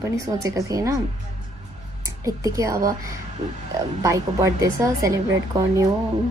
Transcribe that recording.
पनि सोचेको थिएन। यत्तिकै अब भाइको बर्थडे छ, सेलिब्रेट गर्ने हो।